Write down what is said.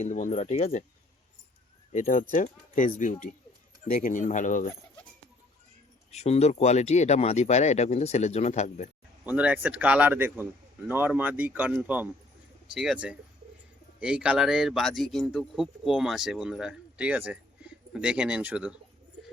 কিন্তু বন্ধুরা, ঠিক আছে? এটা হচ্ছে ফেস বিউটি, দেখে নিন ভালোভাবে, সুন্দর কোয়ালিটি। এটা মাদি পায়রা, এটা কিন্তু সেলের জন্য থাকবে। বন্ধুরা, এক সেট কালার দেখুন, নর মাদি কনফার্ম, ঠিক আছে? এই কালারের বাজি কিন্তু খুব কম আসে বন্ধুরা, ঠিক আছে? দেখে নিন শুধু।